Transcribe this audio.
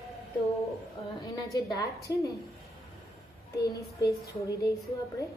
તો એના જે દાંત છે ને તેની સ્પેસ છોડી દઈશું આપણે.